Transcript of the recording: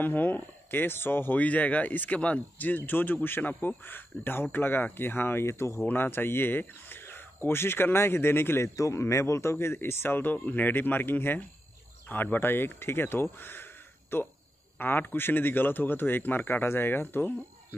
हो के 100 हो ही जाएगा। इसके बाद जो जो क्वेश्चन आपको डाउट लगा कि हाँ ये तो होना चाहिए, कोशिश करना है कि देने के लिए। तो मैं बोलता हूँ कि इस साल तो नेगेटिव मार्किंग है 8/1, ठीक है। तो 8 क्वेश्चन यदि गलत होगा तो 1 मार्क काटा जाएगा, तो।